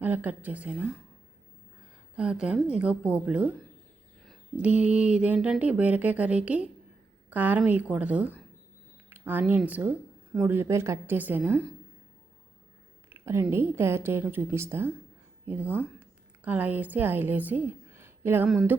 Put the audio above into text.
అలా కట్ చేశాను. తర్వాత ఇగో పోపులు. ఇదేంటంటే బీరకాయ కర్రీకి కారం వేయకూడదు. ఆనియన్స్ 3 ఉల్లిపాయలు కట్ చేశాను. రండి తయారు చేయడం చూపిస్తా. ఇదిగో కళాయి వేసి ఆయిల్ వేసి ఇలాగ ముందు.